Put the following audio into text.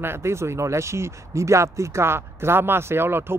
အသင်းဆိုရင်တော့လက်ရှိနည်းပြသစ်ကကစားသမား10ယောက်လောက်ထုတ်